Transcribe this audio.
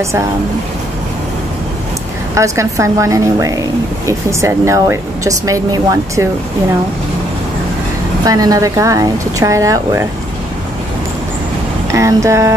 I was going to find one anyway. If he said no, it just made me want to, you know, find another guy to try it out with. And